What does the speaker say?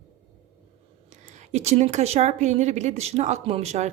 İçinin kaşar peyniri bile dışına akmamış.